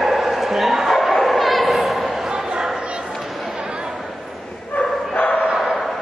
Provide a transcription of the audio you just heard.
10.